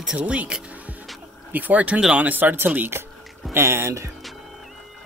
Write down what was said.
To leak. Before I turned it on, it started to leak, and